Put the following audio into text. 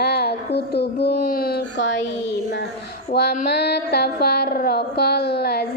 Kutubun qayyimah. Wa ma tafarraqal.